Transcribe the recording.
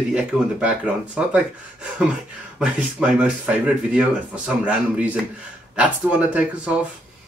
The echo in the background. It's not like my most favorite video, and for some random reason, that's the one that takes us off.